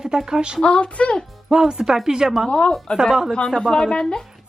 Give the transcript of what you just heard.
Eder karşına. 6. Wow, süper pijama. Wow. Sabahlık, sabahlık. Panduflar bende.